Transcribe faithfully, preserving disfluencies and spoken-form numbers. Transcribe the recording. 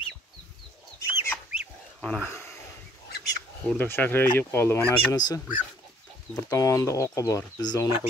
Mana o'rdak shakliga kelib qoldi. Mana shunisi bir tomonida oqi bor. Bizda unaqa.